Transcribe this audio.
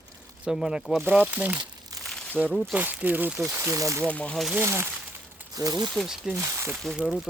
Це в мене квадратний, це рутовський, рутовський на два магазини. Це рутовський, це теж рутовський.